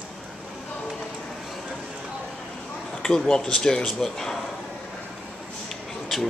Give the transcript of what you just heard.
I could walk the stairs, but too